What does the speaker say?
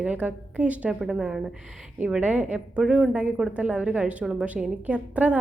കുട്ടികൾക്കൊക്കെ ഇഷ്ടപ്പെടുന്നതാണ്. ഇവിടെ എപ്പോഴും ഉണ്ടാക്കി കൊടുത്താൽ അവർ കഴിച്ചോളും. പക്ഷേ എനിക്കത്ര.